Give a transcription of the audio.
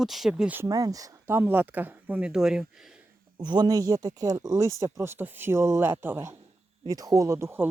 Тут ще більш-менш, там латка помідорів. Вони є таке листя просто фіолетове від холоду.